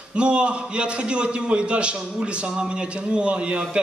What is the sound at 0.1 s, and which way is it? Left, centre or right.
A man's voice, right.